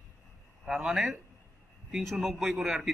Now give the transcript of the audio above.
তার মানে 390 করে আর কি।